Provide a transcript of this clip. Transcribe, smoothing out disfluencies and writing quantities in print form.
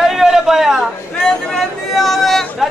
रे भाया। रेत में नहीं आवे।